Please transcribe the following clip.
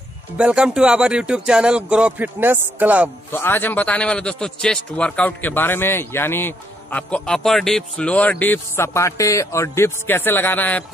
Welcome to our YouTube channel Grow Fitness Club. तो आज हम बताने वाले दोस्तों चेस्ट वर्कआउट के बारे में, यानी आपको अपर dips, lower dips, सपाटे और डिप्स कैसे लगाना है।